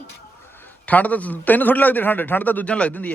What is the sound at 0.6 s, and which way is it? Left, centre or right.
A man's voice, centre.